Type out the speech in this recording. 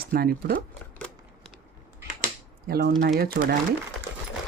ఇప్పుడు ఎలా ఉన్నాయో చూడాలి.